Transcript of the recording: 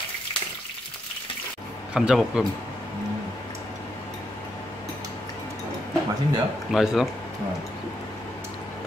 감자볶음. 맛있네요? 맛있어? 네.